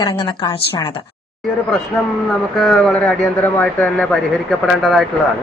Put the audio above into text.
ഇറങ്ങുന്ന കാഴ്ചയാണിത്. ഈ ഒരു പ്രശ്നം നമുക്ക് വളരെ അടിയന്തരമായിട്ട് തന്നെ പരിഹരിക്കപ്പെടേണ്ടതായിട്ടുള്ളതാണ്.